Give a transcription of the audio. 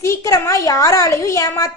சீக்கிரமா யாராலையும் ஏமாத்த